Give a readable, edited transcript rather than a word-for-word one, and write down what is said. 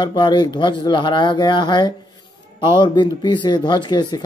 पर एक ध्वज लहराया गया है और बिंदु P से ध्वज के शिखर।